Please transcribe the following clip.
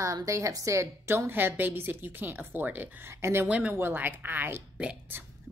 They have said, don't have babies if you can't afford it. And then women were like, I bet.